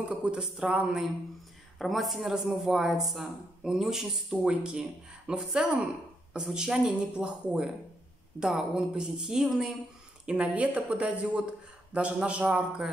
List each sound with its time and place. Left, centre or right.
0.0 s speech: right
1.8 s a woman's voice: centre
10.2 s speech: right